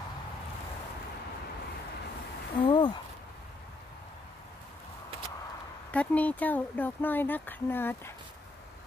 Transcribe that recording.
โอ้ ตัดนี้เจ้า ดอกน้อยนักขนาด